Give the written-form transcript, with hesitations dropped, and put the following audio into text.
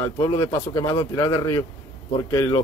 Al pueblo de Paso Quemado en Pinar del Río, porque los